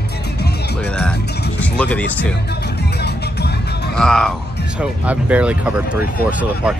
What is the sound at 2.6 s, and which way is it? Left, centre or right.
Music, left.